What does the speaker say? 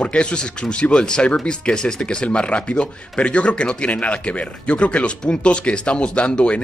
Porque eso es exclusivo del Cyberbeast, que es este que es el más rápido, pero yo creo que no tiene nada que ver. Yo creo que los puntos que estamos dando en